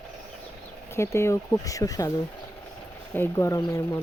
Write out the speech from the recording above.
খেতেও খুব সুস্বাদু এই গরমের মধ্যে।